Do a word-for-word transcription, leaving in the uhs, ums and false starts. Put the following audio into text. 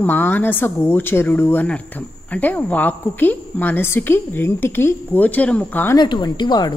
మానస గోచరుడు అని అర్థం. అంటే వాక్కుకి మనసుకి రెంటికి గోచరము కానటువంటి వాడు.